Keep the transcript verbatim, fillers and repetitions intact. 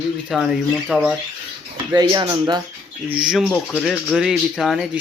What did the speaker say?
Bir tane yumurta var. Ve yanında jumbo kırı gri bir tane dişi.